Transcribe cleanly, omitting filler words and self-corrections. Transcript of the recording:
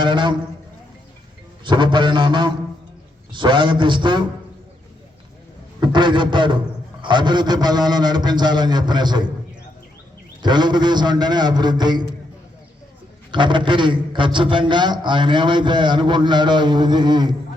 కారణం శుభపరిణామం స్వాగతిస్తూ ఇప్పుడే చెప్పాడు అభివృద్ధి పదంలో నడిపించాలని చెప్పనేసి. తెలుగుదేశం అంటేనే అభివృద్ధి కాబట్టి ఖచ్చితంగా ఆయన ఏమైతే అనుకుంటున్నాడో ఈ